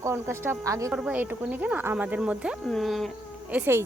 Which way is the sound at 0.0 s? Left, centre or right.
Right.